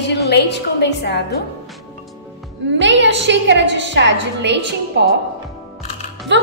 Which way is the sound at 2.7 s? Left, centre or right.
Right.